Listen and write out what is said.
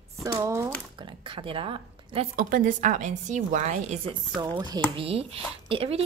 So I'm gonna cut it up. Let's open this up and see why is it so heavy. It already